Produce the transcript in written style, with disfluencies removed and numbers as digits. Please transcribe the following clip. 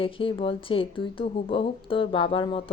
দেখেই বলছে, তুই তো হুবহুব তোর বাবার মতো।